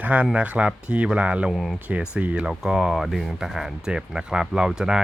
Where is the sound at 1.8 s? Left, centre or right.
Centre.